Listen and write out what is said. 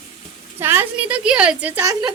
চাসনি তো কি হয়েছে, চাস না।